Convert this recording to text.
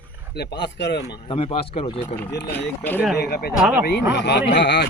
એટલે પાસ કરો એમાં. તમે પાસ કરો જે કરો. જેટલા એક ખપે, બે ખપે, ચાર ખપે, ઈ ને? હા.